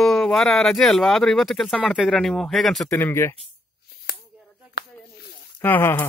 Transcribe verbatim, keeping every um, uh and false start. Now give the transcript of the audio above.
ವಾರ ರಜೆ ಅಲ್ವಾ, ಆದ್ರೂ ಇವತ್ತು ಕೆಲಸ ಮಾಡ್ತಾ ಇದೀರಾ ನೀವು, ಹೇಗನ್ಸುತ್ತೆ ನಿಮ್ಗೆ? ಹಾ ಹಾ ಹಾ.